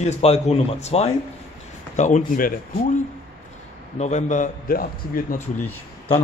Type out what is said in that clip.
Hier ist Balkon Nummer 2. Da unten wäre der Pool. November deaktiviert natürlich. Dann